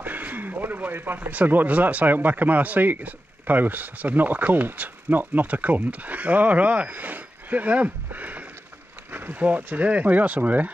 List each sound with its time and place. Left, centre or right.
0.0 s speech: right